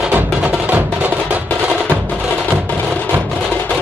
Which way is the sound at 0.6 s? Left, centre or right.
Centre.